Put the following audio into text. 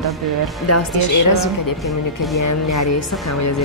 A bőr. De azt is érezzük egyébként mondjuk egy ilyen nyári éjszakán, hogy azért